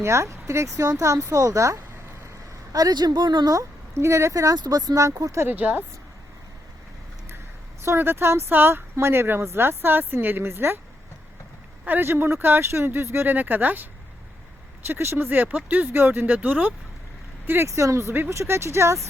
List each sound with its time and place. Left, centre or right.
0.0 s speech: right
2.7 s speech: right
3.4 s speech: right
5.5 s speech: right
7.9 s speech: right
11.9 s speech: right
13.2 s speech: right
14.8 s speech: right
15.3 s speech: right
17.7 s speech: right